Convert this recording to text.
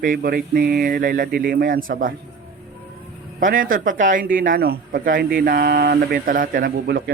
Favorite ni Leila de Lima yan, saba. Paano yan, tol? Pagka hindi na nabenta lahat yan, nabubulok yan.